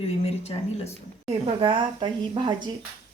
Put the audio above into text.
हिरवी मिरची आणि लसूण. हे बघा, आता ही भाजी.